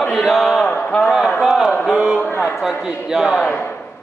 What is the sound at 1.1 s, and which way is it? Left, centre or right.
Speech, centre.